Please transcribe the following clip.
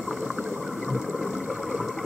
(no speech)